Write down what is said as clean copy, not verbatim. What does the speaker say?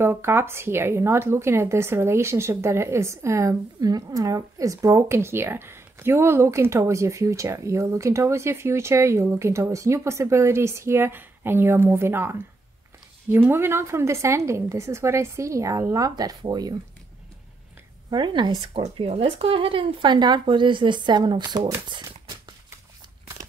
Cups here. You're not looking at this relationship that is broken here. You're looking towards your future. You're looking towards your future. You're looking towards new possibilities here, and you're moving on. You're moving on from this ending. This is what I see. I love that for you. Very nice, Scorpio. Let's go ahead and find out what is the Seven of Swords.